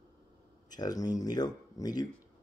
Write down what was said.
Chasmine Midew.